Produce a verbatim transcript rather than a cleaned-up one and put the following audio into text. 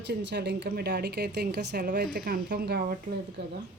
ఆలోచించాలి. ఇంకా మీ డాడీకి అయితే ఇంకా సెలవు అయితే కన్ఫర్మ్ కావట్లేదు కదా.